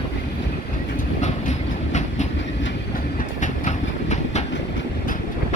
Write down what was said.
(no speech)